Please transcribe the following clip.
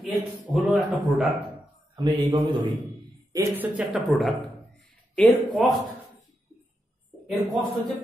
X হলো একটা product, আমরা এইভাবে ধরি, এক্স হচ্ছে একটা প্রোডাক্ট, এর কস্ট হচ্ছে।